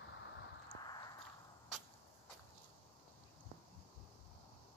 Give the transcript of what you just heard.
(no speech)